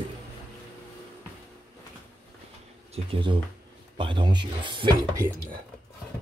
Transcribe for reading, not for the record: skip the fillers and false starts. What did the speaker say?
这叫做白同学废片啊。